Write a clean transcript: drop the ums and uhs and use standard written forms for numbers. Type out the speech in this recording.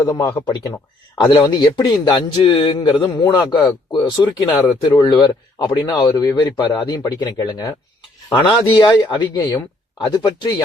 விதமாக படிக்கணும். அதுல வந்து எப்படி இந்த 5ங்கிறது 3 சுருக்கினார் திருவள்ளுவர் அப்படின்னு அவர் விவரிப்பாரு. அதையும் படிக்கிறேன் கேளுங்க. அனாதியாய் அவிஞையும் அது பற்றி